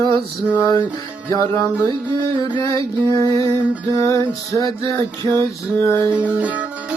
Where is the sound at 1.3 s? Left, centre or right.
Left.